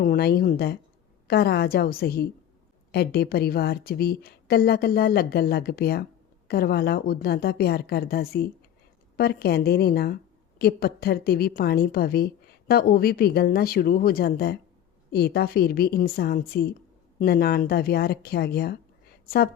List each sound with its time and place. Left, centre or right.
0.0 s a woman's voice: left